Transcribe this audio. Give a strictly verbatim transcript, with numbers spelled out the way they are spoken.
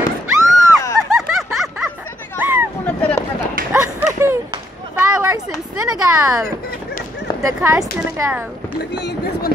Fireworks in Senegal. Dakar, Senegal. Look, look, look, this one.